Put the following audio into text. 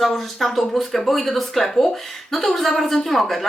Założyć tamtą bluzkę, bo idę do sklepu, no to już za bardzo nie mogę.